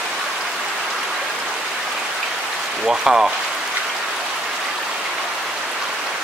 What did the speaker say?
Wow.